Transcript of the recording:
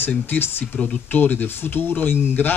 Sentirsi produttori del futuro in grado.